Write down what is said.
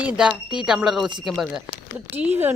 இந்தா டீ டம்ளரில் வச்சுக்கேன் பாருங்க. இந்த டீ.